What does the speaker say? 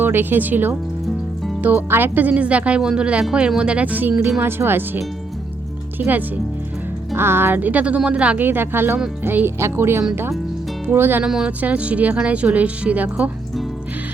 রেখেছিল। তো আরেকটা জিনিস দেখাই বন্ধুরা, দেখো এর মধ্যে একটা চিংড়ি মাছও আছে, ঠিক আছে। আর এটা তো তোমাদের আগেই দেখালাম এই অ্যাকোরিয়ামটা, পুরো যেন মনে হচ্ছে যেন চিড়িয়াখানায় চলে এসেছি দেখো।